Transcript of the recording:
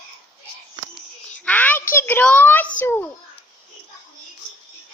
Ai, que grosso!